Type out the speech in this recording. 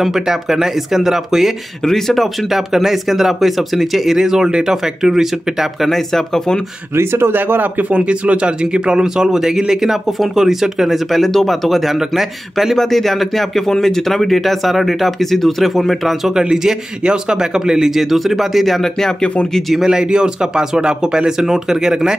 पे टैप करना है। इसके अंदर आपको ये reset option tap करना है। इसके अंदर आपको ये सबसे नीचे erase all data factory reset पे टैप करना है। इससे आपका फोन रीसेट हो जाएगा और आपके फोन की स्लो चार्जिंग की प्रॉब्लम सॉल्व हो जाएगी। लेकिन आपको फोन को रीसेट करने से पहले दो बातों का ध्यान रखना है। पहली बात ये ध्यान रखनी है, आपके फोन में जितना भी डेटा है सारा डेटा आप किसी दूसरे फोन में ट्रांसफर कर लीजिए या उसका बैकअप ले लीजिए। दूसरी बात ये ध्यान रखनी है, आपके फोन की जीमेल आईडी और उसका पासवर्ड आपको पहले से नोट करके रखना है।